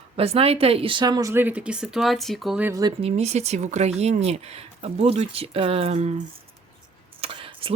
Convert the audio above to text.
Ви знаєте, і ще можливі такі ситуації, коли в липні місяці в Україні будуть.